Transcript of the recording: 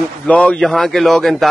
लोग, यहाँ के लोग।